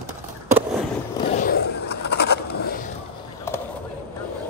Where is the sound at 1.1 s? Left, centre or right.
Left.